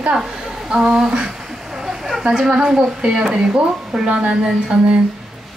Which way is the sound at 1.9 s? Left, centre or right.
Centre.